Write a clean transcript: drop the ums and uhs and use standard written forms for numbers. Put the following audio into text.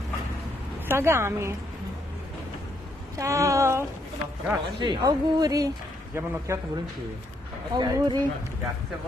Sagami. Ciao. Grazie. Auguri. Diamo un'occhiata volentieri. Auguri. Grazie.